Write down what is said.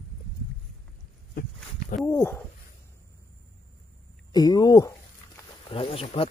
Beratnya sobat.